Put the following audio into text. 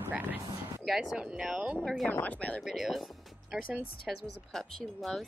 Grass. If you guys don't know, or you haven't watched my other videos, ever since Tez was a pup, she loves